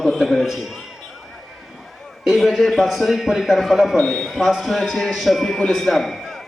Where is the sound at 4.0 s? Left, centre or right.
Centre.